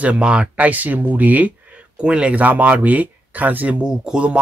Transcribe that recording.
မှာတိုက်စစ်မှူးတွေကွင်းလယ်ကစားသမားတွေခံစစ်မှူးဂိုးသမား။